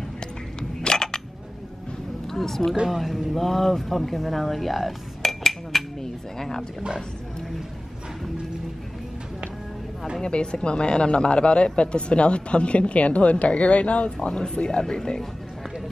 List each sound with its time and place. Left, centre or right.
0.6 s a sound: left
2.2 s a woman's voice: centre
2.9 s speech: centre
3.4 s dishes: centre
6.3 s roaring cats: centre
10.2 s speech: left
14.8 s speech: centre